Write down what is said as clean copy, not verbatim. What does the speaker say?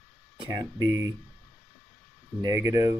Can't be negative.